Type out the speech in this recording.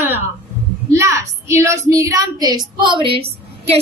Las y los migrantes pobres que